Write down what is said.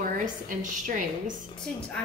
And strings.